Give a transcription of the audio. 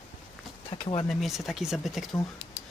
Takie ładne miejsce, taki zabytek tu.